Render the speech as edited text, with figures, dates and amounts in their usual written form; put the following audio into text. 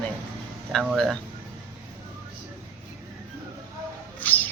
नाही, त्यामुळं.